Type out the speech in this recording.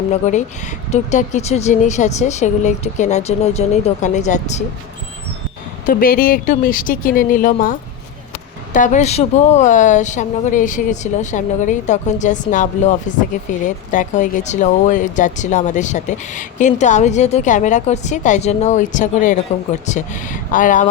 শ্যামনগরেই টুকটাক কিছু জিনিস আছে, সেগুলো একটু কেনার জন্য ওই জন্যই দোকানে যাচ্ছি। তো বেরিয়ে একটু মিষ্টি কিনে নিল মা। তারপরে শুভ শ্যামনগরে এসে গেছিলো। শ্যামনগরেই তখন জাস্ট নামলো অফিস থেকে ফিরে, দেখা হয়ে গেছিলো, ও যাচ্ছিলো আমাদের সাথে, কিন্তু আমি যেহেতু ক্যামেরা করছি তাই জন্য ও ইচ্ছা করে এরকম করছে। আর।